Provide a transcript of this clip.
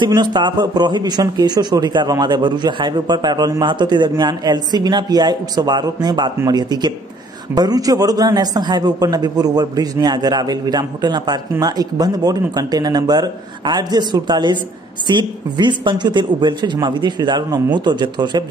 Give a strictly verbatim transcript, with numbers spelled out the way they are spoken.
એલસીબીનો staff prohibition કેસો શોધી કાઢવા માટે ભરૂચ હાઈવે પર પેટ્રોલિંગમાં હતો. તે દરમિયાન એલસીબીના પીઆઈ ઉત્સવ બારોટને બાતમી મળી હતી કે ભરૂચ વડોદરા નેશનલ હાઈવે ઉપર નબીપુર ઓવરબ્રિજની આગળ આવેલ વિરામ હોટેલના પાર્કિંગમાં એક બંધ બોડીનું container number RJ સુડતાલીસ સી વીસ પંચોતેર ઉભેલ છે, જેમાં વિદેશી દારૂનો મોટો જથ્થો છે.